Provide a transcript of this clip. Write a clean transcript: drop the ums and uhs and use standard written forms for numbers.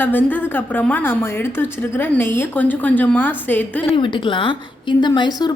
வெந்ததுக்கு அப்புறமா நம்ம எடுத்து வச்சிருக்கிற நெய்யை கொஞ்சம் கொஞ்சமாக சேர்த்து விட்டுக்கலாம். இந்த மைசூர்.